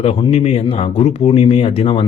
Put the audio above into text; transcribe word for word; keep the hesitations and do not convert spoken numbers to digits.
ಹುಣ್ಣಿಮೆಯನ್ನು ಗುರುಪೂರ್ಣಿಮೆಯ ದಿನವನ್ನಾಗಿ.